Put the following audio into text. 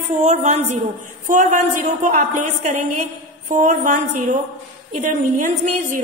410, 410 को आप प्लेस करेंगे 410 इधर मिलियंस में,